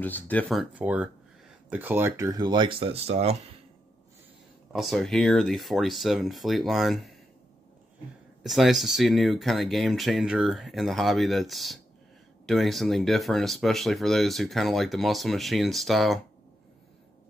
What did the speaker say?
Just different for the collector who likes that style. Also here, the 47 Fleetline. It's nice to see a new kind of game changer in the hobby that's doing something different, especially for those who kind of like the muscle machine style.